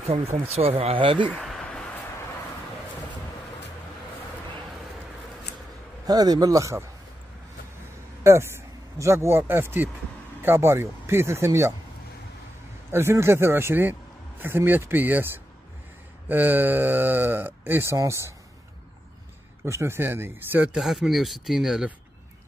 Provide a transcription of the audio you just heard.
لكم التصوير مع هذه. هذه من الآخر Jaguar F-Type Cabrio P 300 2023، 300 PS، essence. وشنو ثاني؟ السعر تاعها 68,000.